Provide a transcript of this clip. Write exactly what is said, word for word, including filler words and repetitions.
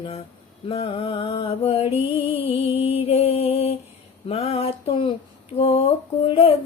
માવડી રે, માતું ગોકુળ.